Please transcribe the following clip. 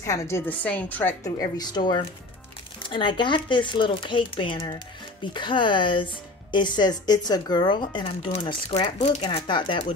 Kind of did the same trek through every store. And I got this little cake banner because it says it's a girl and I'm doing a scrapbook, and I thought that would